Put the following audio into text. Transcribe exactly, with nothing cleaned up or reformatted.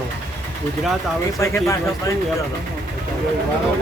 ગુજરાત આવશ્યક ચીજ વસ્તુ.